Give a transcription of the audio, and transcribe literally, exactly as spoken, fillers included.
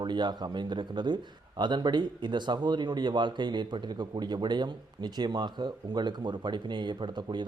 காணொளியாக அமைந்திருக்கிறது. அதன்படி இந்த சகோதரியினுடைய வாழ்க்கையில் ஏற்பட்டிருக்கக்கூடிய விடயம் நிச்சயமாக உங்களுக்கும் ஒரு படிப்பினை ஏற்படுத்தக்கூடிய.